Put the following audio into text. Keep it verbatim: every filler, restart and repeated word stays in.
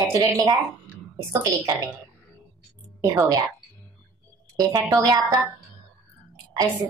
Saturate लिखा है, इसको क्लिक कर देंगे। ये हो गया, ये इफेक्ट हो गया आपका। इस।